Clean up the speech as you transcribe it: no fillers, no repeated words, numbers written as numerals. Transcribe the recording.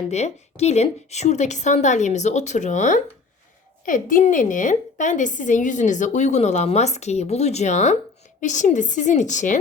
Gelin şuradaki sandalyemize oturun. Evet, dinlenin. Ben de sizin yüzünüze uygun olan maskeyi bulacağım. Ve şimdi sizin için.